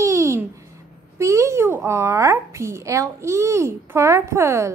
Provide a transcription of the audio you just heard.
P-U-R-P-L-E, purple.